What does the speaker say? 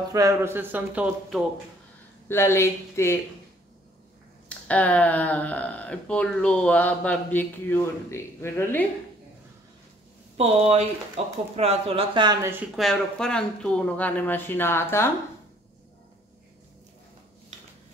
4,68 € l'alette, il pollo a barbecue, quello lì. Poi ho comprato la carne 5,41 €, carne macinata.